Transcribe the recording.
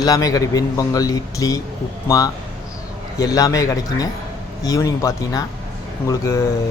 எல்லாமே கிடைக்கும். வெண்பொங்கல், இட்லி, உப்புமா எல்லாமே கிடைக்குங்க. ஈவினிங் பார்த்தீங்கன்னா உங்களுக்கு.